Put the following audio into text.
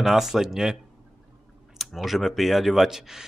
Následne môžeme priraďovať.